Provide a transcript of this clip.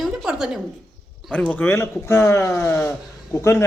ఉంది, కొడుతూనే ఉంది. మరి ఒకవేళ కుక్కను.